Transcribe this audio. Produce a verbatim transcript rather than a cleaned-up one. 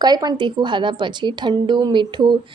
કંઈપણ તીખું ખાધા પછી ઠંડુ મીઠું.